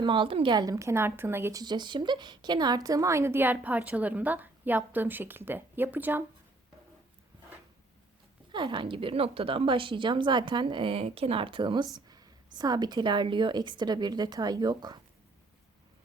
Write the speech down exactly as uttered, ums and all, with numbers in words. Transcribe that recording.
Aldım geldim, kenar tığına geçeceğiz şimdi. Kenar tığımı aynı diğer parçalarımda yaptığım şekilde yapacağım. Herhangi bir noktadan başlayacağım. Zaten e, kenar tığımız sabit ilerliyor. Ekstra bir detay yok.